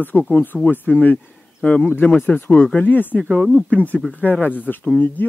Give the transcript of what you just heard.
Насколько он свойственный для мастерской Колесникова. Ну, в принципе, какая разница, что мне делать.